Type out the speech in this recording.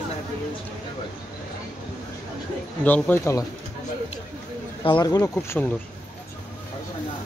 জলপাই কালার, কালারগুলো খুব সুন্দর।